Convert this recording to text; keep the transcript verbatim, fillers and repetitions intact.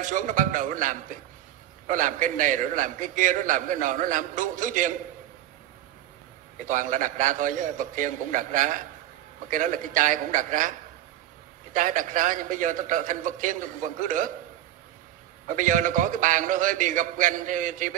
Xuống nó bắt đầu nó làm, nó làm cái này rồi nó làm cái kia, nó làm cái nọ, nó làm đủ thứ chuyện. Thì toàn là đặt ra thôi chứ vật thiền cũng đặt ra, mà cái đó là cái chai cũng đặt ra. Cái chai đặt ra nhưng bây giờ ta trở thành vật thiền thì cũng vẫn cứ được. Mà bây giờ nó có cái bàn nó hơi bị gập ghềnh thì, thì.